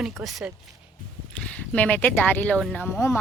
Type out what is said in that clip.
వస్తుంది. మేమైతే దారిలో ఉన్నాము.